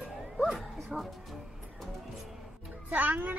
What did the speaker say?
Ooh, it's hot. So I'm gonna